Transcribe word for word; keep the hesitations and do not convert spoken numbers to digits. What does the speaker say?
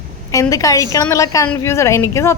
എന്ത് കഴിക്കണം എന്നുള്ള കൺഫ്യൂസ്ഡ് എനിക്ക്.